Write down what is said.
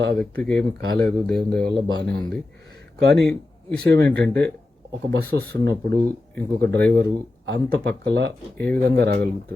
ఆ వ్యక్తికి ఏమి కాలేదు, దేవుని దయ వల్ల బాగానే ఉంది. కానీ విషయం ఏంటంటే ఒక బస్సు వస్తున్నప్పుడు ఇంకొక డ్రైవరు అంత పక్కల ఏ విధంగా రాగలుగుతాడు?